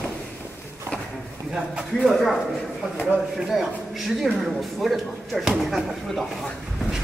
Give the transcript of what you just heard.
你看推到这儿，他觉得是这样，实际上是我扶着他。这时候你看他是不是倒了？